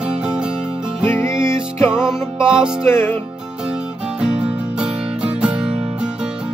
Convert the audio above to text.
Please come to Boston.